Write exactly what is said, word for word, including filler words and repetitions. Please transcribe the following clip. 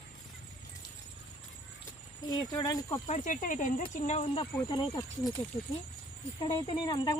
ఈ చూడండి, కొబ్బరి చెట్టు అయితే ఎంత చిన్నగా ఉందో, పూతనైతే వచ్చింది చెట్టుకి. ఇక్కడైతే నేను అంతకు.